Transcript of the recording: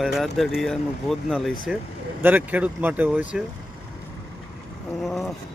રાદડિયાનું ભોજનાલય છે, દરેક ખેડૂત માટે હોય છે.